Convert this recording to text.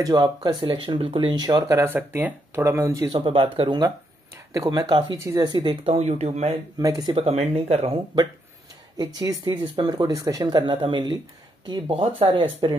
जो आपका सिलेक्शन बिल्कुल इंश्योर करा सकती हैं। थोड़ा मैं उन चीज़ों पर बात करूंगा। देखो, मैं काफ़ी चीज़ ऐसी देखता हूँ यूट्यूब में, मैं किसी पर कमेंट नहीं कर रहा हूँ, बट एक चीज़ थी जिस पर मेरे को डिस्कशन करना था मेनली कि बहुत सारे एस्पिरेंट।